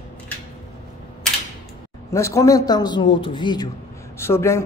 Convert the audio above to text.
Nós comentamos no outro vídeo sobre a